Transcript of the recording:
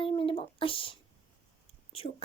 Ay. Çok.